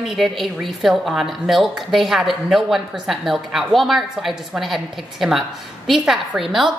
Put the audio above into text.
Needed a refill on milk. They had no 1% milk at Walmart, so I just went ahead and picked him up the fat-free milk.